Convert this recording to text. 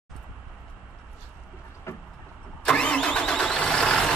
(no speech)